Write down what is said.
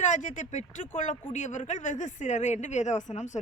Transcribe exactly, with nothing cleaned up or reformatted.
ராஜ்யத்தை பெற்றுக்கொள்ளக்கூடியவர்கள் வெகு சிலர் என்று வேதவசனம்.